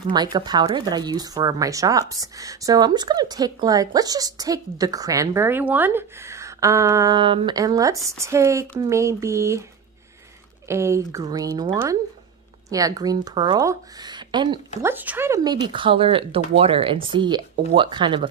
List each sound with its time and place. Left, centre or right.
0.1 s speech: centre
10.7 s speech: centre